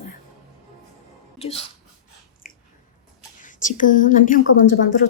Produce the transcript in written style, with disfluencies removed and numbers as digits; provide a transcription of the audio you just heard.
주스. 지금 남편 거 먼저 만들어.